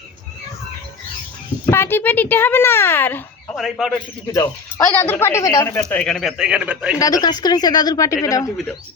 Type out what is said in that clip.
পা টিপে দিতে হবে না আর। আমার এই পাউডার একটু টিপে দাও। ওই দাদুর পা টিপে দাও। এখানে ব্যথা, এখানে ব্যথা, এখানে ব্যথা, এখানে দাদু কাজ করেছে, দাদুর পা টিপে দাও। টিপে দাও।